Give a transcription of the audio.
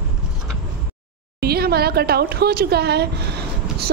ये हमारा कटआउट हो चुका है।